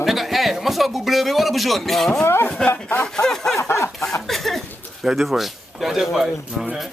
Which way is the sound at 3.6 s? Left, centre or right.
Left.